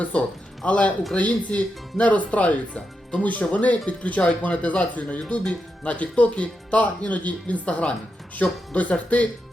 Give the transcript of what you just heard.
Висот. Але українці не розстраюються, тому що вони підключають монетизацію на Ютубі, на Тіктокі та іноді в Інстаграмі, щоб досягти.